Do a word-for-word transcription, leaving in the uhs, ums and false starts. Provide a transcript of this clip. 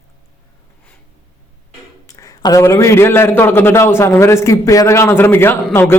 അതേപോലെ വീഡിയോ എല്ലാവരും തുടക്കം തൊട്ട് അവസാനം വരെ സ്കിപ്പ് ചെയ്യാതെ കാണാൻ ശ്രമിക്കുക. നമുക്ക്.